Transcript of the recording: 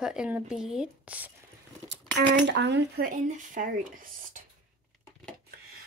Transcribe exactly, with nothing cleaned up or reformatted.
Put in the beads. And I'm going to put in the fairy dust.